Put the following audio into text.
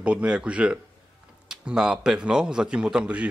Bodne jakože na pevno, zatím ho tam drží.